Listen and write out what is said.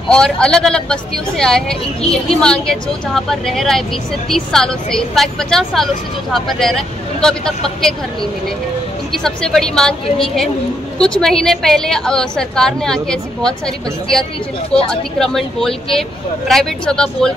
और अलग अलग बस्तियों से आए हैं। इनकी यही मांग है, जो जहाँ पर रह रहा है 20 से 30 सालों से, इनफैक्ट 50 सालों से जो जहाँ पर रह रहा है, उनको अभी तक पक्के घर नहीं मिले हैं। इनकी सबसे बड़ी मांग यही है। कुछ महीने पहले सरकार ने आके ऐसी बहुत सारी बस्तियां थी जिनको अतिक्रमण बोल के, प्राइवेट जगह बोल।